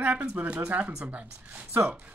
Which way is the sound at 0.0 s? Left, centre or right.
Right.